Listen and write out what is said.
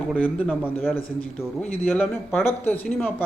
கூட இருந்து நம்ம அந்த வேலை செஞ்சுக்கிட்டு வருவோம். இது எல்லாமே படத்தை சினிமா.